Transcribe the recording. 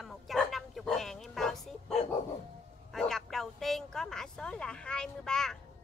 150.000 em bao ship. Rồi cặp đầu tiên có mã số là 23.